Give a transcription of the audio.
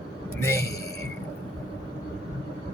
นี่